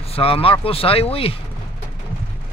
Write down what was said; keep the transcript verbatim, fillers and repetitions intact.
Sa Marcos Highway.